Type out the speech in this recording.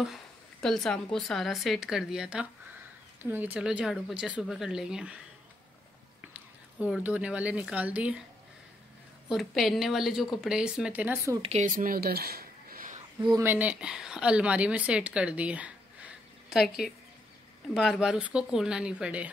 कल शाम को सारा सेट कर दिया था, तो मैं चलो झाड़ू पोछा सुबह कर लेंगे। और धोने वाले निकाल दिए, और पहनने वाले जो कपड़े इसमें थे ना सूटकेस में उधर, वो मैंने अलमारी में सेट कर दिए ताकि बार बार उसको खोलना नहीं पड़े।